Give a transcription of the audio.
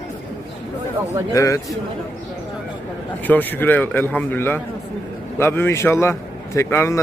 Evet. Çok şükür elhamdülillah. Rabbim inşallah tekrarını.